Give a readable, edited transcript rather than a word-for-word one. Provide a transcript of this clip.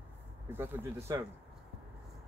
You got what you deserved.